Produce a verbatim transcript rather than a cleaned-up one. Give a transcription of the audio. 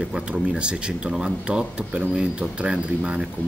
quattromilaseicentonovantotto. Per il momento il trend rimane comunque.